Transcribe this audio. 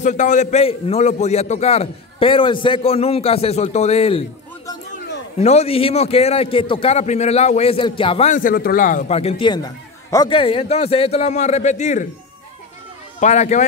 Soltado de Pey no lo podía tocar, pero el seco nunca se soltó de él. No dijimos que era el que tocara primero el agua, es el que avance al otro lado, para que entiendan. Ok, entonces esto lo vamos a repetir para que vaya.